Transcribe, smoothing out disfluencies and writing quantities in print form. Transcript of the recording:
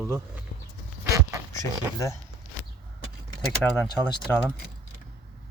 Oldu. Bu şekilde tekrardan çalıştıralım.